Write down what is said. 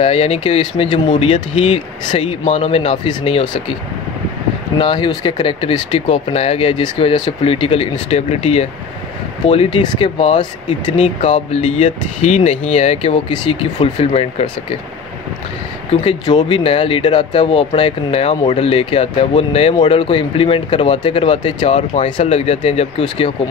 यानी कि इसमें जमहूरियत ही सही मानों में नाफिज नहीं हो सकी, ना ही उसके करेक्टरिस्टिक को अपनाया गया, जिसकी वजह से पॉलिटिकल इंस्टेबिलिटी है। पॉलिटिक्स के पास इतनी काबिलियत ही नहीं है कि वो किसी की फुलफ़िलमेंट कर सके, क्योंकि जो भी नया लीडर आता है वो अपना एक नया मॉडल लेके आता है। वो नए मॉडल को इम्प्लीमेंट करवाते करवाते 4-5 साल लग जाते हैं, जबकि उसकी हुकूमत।